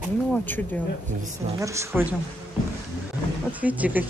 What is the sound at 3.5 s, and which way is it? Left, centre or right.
Speech, centre.